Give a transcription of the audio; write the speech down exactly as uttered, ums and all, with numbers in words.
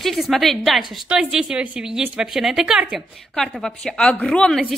Хотите смотреть дальше, что здесь есть вообще на этой карте? Карта вообще огромная, здесь.